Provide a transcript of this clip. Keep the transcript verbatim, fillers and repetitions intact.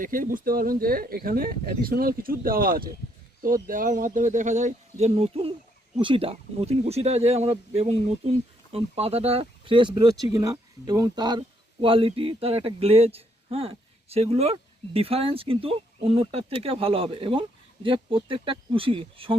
দেখেই বুঝতে পারবেন যে এখানে অ্যাডিশনাল কিছু দেওয়া আছে। তো দেওয়ার মাধ্যমে দেখা যায় যে নতুন কুশিটা নতুন কুশিটা যে আমরা এবং নতুন পাতাটা ফ্রেশ বেরোচ্ছে কিনা এবং তার কোয়ালিটি, তার একটা গ্লেজ, হ্যাঁ, সেগুলোর ডিফারেন্স কিন্তু অন্যটার থেকে ভালো হবে এবং যে প্রত্যেকটা কুশি।